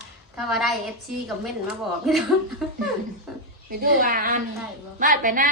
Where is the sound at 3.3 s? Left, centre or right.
Centre.